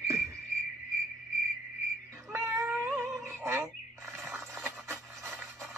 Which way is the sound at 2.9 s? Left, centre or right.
Right.